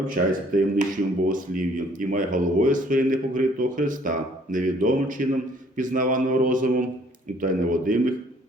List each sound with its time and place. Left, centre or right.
0.1 s speech: right